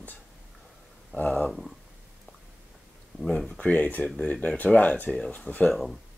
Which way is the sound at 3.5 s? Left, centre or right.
Left.